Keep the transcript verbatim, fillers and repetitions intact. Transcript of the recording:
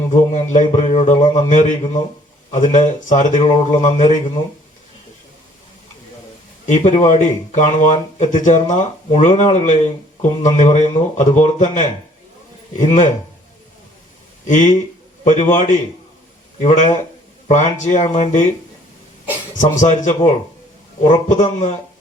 Room and ലൈബ്രറിയോടുള്ള നന്ദി അറിയിക്കുന്നു. അതിന്റെ സാരഥികളോടുള്ള നന്ദി അറിയിക്കുന്നു. ഈ പരിപാടി കാണുവാൻ എത്തിച്ചേർന്ന മുഴുവൻ ആളുകളെയും നന്ദി പറയുന്നു. അതുപോലെ തന്നെ ഇന്ന് ഈ പരിപാടി ഇവിടെ പ്ലാൻ ചെയ്യാൻ വേണ്ടി സംസാരിച്ചപ്പോൾ ഉറപ്പ് തന്ന്.